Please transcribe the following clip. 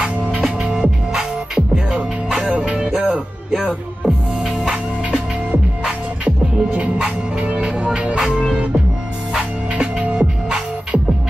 Yeah. Cajun.